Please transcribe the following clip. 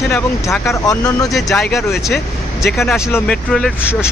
এবং ঢাকার অন্যান্য যে জায়গা রয়েছে যেখানে আসলে মেট্রো রেলের